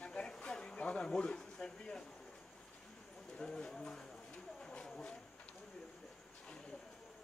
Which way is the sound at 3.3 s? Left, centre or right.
Centre.